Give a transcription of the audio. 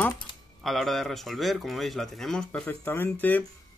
A la hora de resolver, como veis, la tenemos perfectamente.